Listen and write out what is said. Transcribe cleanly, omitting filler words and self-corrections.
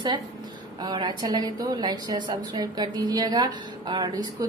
है। और अच्छा लगे तो like share subscribe कर दीजिएगा। और इसको।